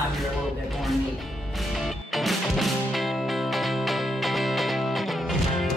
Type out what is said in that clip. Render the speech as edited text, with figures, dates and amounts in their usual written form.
You're a little bit more neat.